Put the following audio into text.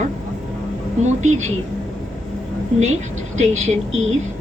Motijheel. Next station is.